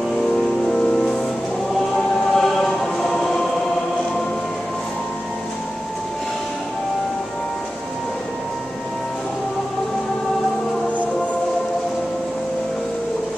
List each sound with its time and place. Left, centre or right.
0.7 s music: centre
2.1 s choir: centre